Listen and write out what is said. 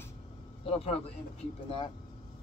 But I'll probably end up keeping that.